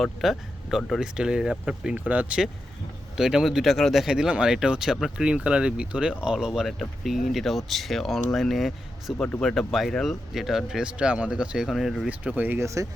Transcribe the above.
Dot dot স্টাইলের আপনার print করা আছে। তো এটার মধ্যে দুইটা কালার দেখাই দিলাম। আর এটা হচ্ছে আপনার ক্রিম কালারের ভিতরে অল ওভার একটা প্রিন্ট। এটা হচ্ছে অনলাইনে সুপার ডুপার একটা ভাইরাল যেটা ড্রেসটা আমাদের কাছে এখানে রিস্টক হয়ে গেছে।